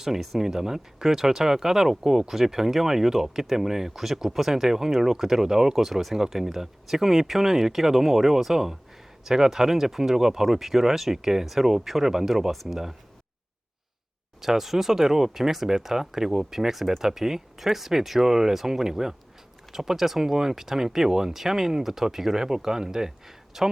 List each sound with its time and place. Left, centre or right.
0.0 s speech: centre
14.4 s speech: centre